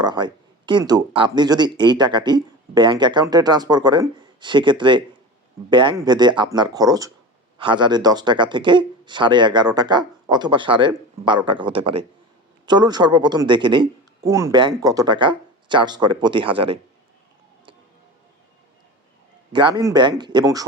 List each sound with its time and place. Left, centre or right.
0.0 s speech: centre
19.5 s speech: centre